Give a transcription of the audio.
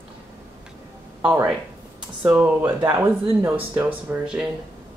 All right, so that was the Nostos version.